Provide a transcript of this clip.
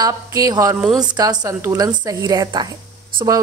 आपके हार्मोन्स का संतुलन सही रहता है। सुबह।